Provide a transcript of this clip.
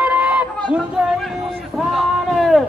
문재인 탄핵!